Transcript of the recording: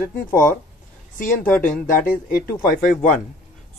Written for CN13, that is 82551.